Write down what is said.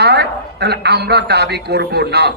তাহলে আমরা দাবি করব না।